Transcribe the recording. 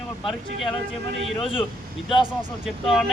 పరీక్షకి ఎలా చేయమని ఈరోజు విద్యా సంస్థలు చెప్తా ఉన్నాయి.